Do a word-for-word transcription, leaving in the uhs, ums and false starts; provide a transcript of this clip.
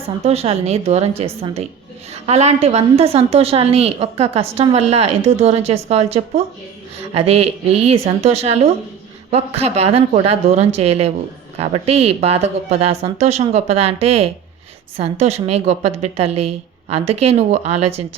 సంతోషాల్ని దూరం చేస్తుంది. అలాంటి వంద సంతోషాల్ని ఒక్క కష్టం వల్ల ఎందుకు దూరం చేసుకోవాలి చెప్పు? అదే వెయ్యి సంతోషాలు ఒక్క బాధను కూడా దూరం చేయలేవు. కాబట్టి బాధ గొప్పదా సంతోషం గొప్పదా అంటే సంతోషమే గొప్పది తల్లి. అందుకే నువ్వు ఆలోచించాలి.